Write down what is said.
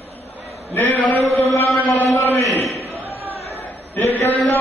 నేను అడుగుతున్నా మిమ్మల్ని అందరినీ, ఇక్కడ.